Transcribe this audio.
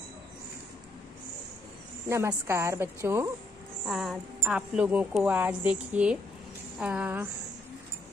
नमस्कार बच्चों, आप लोगों को आज देखिए।